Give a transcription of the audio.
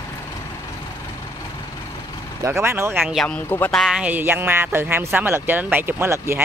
Rồi các bác nào có cần dòng Kubota hay Yanmar từ 26 mã lực cho đến 70 mã lực gì hãy